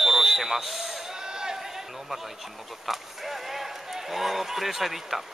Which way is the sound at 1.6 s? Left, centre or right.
Centre.